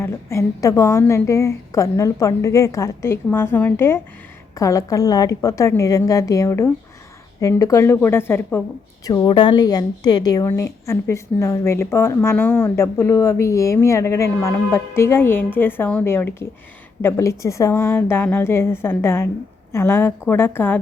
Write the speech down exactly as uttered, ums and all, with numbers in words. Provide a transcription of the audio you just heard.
ఎంత బాగుందంటే కన్నుల పండుగే. కార్తీక మాసం అంటే కళకళలాడిపోతాడు నిజంగా దేవుడు. రెండు కళ్ళు కూడా సరిపోవు, చూడాలి అంతే దేవుణ్ణి అనిపిస్తుంది. వెళ్ళిపోవాలి మనం. డబ్బులు అవి ఏమీ అడగడండి. మనం భక్తిగా ఏం చేసాము దేవుడికి, డబ్బులు ఇచ్చేసామా, దానాలు చేసేసాం, దా అలా కూడా కాదు.